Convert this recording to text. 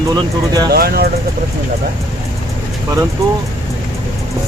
आंदोलन करू द्या. लॉ अँड ऑर्डरचा प्रश्न झाला. परंतु.